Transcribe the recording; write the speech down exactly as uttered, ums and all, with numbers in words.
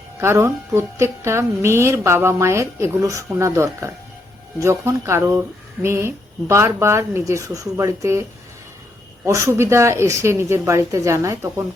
কারণ প্রত্যেকটা মেয়ের বাবা মায়ের এগুলো শোনা দরকার। যখন কারোর মেয়ে বারবার নিজের শ্বশুরবাড়িতে অসুবিধা এসে নিজের বাড়িতে জানায়, তখন।